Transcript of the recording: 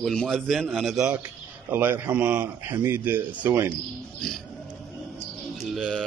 والمؤذن آنذاك الله يرحمه حميد الثويني.